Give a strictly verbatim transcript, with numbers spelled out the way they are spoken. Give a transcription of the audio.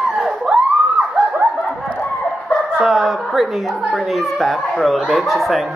So Brittany, Brittany's back for a little bit. She's saying